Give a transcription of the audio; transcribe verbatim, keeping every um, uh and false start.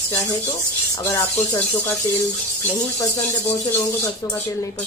चाहे तो। अगर आपको सरसों का तेल नहीं पसंद है, बहुत से लोगों को सरसों का तेल नहीं पसंद।